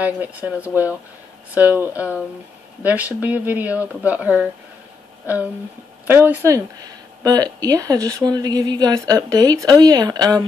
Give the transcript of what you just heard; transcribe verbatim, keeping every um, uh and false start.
Magnets in as well. So um, there should be a video up about her um, fairly soon. But yeah, I just wanted to give you guys updates. Oh yeah, um,